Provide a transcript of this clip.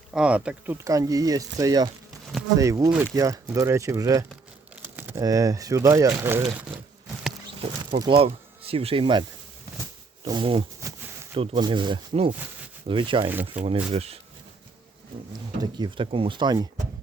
А, так тут канді є, це я цей вулик, я, до речі, вже сюди я поклав сівший мед. Тому тут вони вже, ну, звичайно, що вони вже ж такі в такому стані.